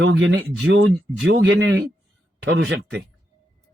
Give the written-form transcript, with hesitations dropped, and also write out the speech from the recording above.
जीवघेणी ठरू शकते.